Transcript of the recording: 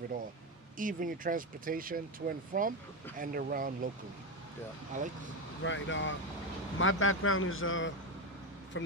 It all, even your transportation to and from and around locally. Yeah. Alex? Right. My background is from